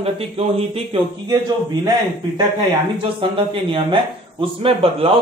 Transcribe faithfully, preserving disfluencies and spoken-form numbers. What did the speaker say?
क्यों ही थी? क्योंकि ये जो विनय पिटक है यानी जो संघ के नियम है उसमें बदलाव।